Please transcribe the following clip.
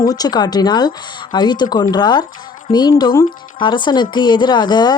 மூச்சு காற்றினால் அழித்து கொன்றார். மீண்டும் அரசனுக்கு எதிராக